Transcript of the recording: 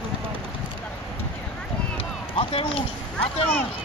Mateusz! Mateusz!